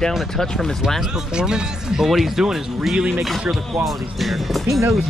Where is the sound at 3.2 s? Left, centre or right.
Centre.